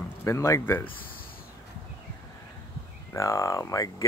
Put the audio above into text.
Been like this. Now my